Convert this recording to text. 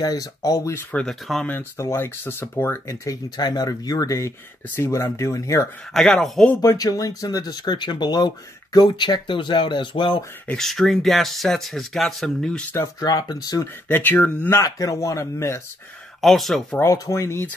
Guys, always for the comments, the likes, the support, and taking time out of your day to see what I'm doing here. I got a whole bunch of links in the description below. Go check those out as well. Extreme Dash Sets has got some new stuff dropping soon that you're not going to want to miss. Also, for all toy needs,